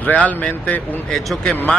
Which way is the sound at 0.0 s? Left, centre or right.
Left.